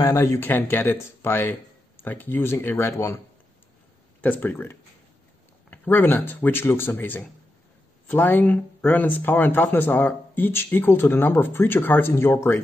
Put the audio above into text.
Mana, you can get it by like using a red one. That's pretty great. Revenant, which looks amazing. Flying, Revenant's power and toughness are each equal to the number of creature cards in your graveyard.